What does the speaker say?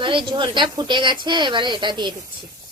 এবারে ঝোলটা ফুটে গেছে, এবারে এটা দিয়ে দিচ্ছি।